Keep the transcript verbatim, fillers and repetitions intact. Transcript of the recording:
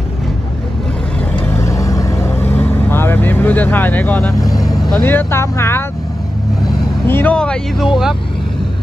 มาแบบนี้ไม่รู้จะถ่ายไหนก่อนนะ ตอนนี้จะตามหา ฮีโน่กับอีซูครับ